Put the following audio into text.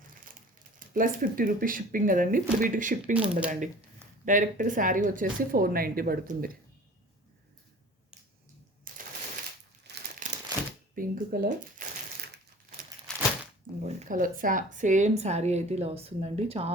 Plus 50 rupees shipping కదండి. ఇప్పుడు వీటికి షిప్పింగ్ ఉండదండి. డైరెక్ట్గా శారీ వచ్చేసి 490 పడుతుంది. Pink colour, colour same sari అయితే ఇలా వస్తుందండి. చాలా.